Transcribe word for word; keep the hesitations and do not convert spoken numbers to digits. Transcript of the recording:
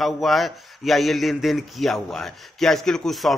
हुआ है या ये लेन देन किया हुआ है। क्या इसके लिए कोई सॉफ्टवेयर?